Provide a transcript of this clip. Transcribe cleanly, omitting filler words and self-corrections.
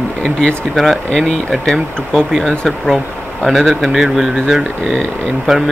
NTS की तरह। Any attempt to copy answer from another candidate will result in.